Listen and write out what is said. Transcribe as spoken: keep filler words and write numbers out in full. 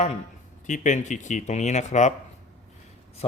ที่เป็นขีดๆตรงนี้นะครับ